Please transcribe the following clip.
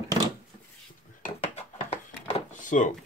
So.